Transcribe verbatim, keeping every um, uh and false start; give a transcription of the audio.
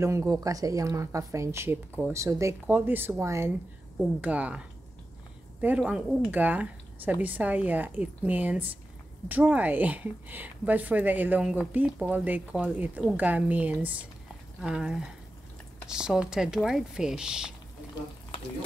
Ilonggo ka sa iyang mga ka-friendship ko. So they call this one uga. Pero ang uga sa Bisaya, it means dry. But for the Ilonggo people, they call it uga means uh, salted dried fish.